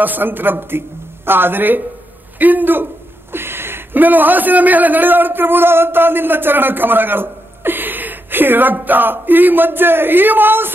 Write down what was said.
ಸಂತೃಪ್ತಿ. ಆದರೆ ಇಂದು ಮೆಲುಹಾಸಿನ ಮೇಲೆ ನಡೆದಾಡುತ್ತಿರುವುದಾದಂತಹ ನಿನ್ನ ಚರಣ ಕಮಲಗಳು, ಈ ರಕ್ತ, ಈ ಮಜ್ಜೆ, ಈ ಮಾಂಸ.